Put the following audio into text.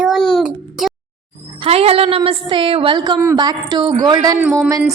Hi, hello, ನಮಸ್ತೆ. Welcome back to Golden Moments.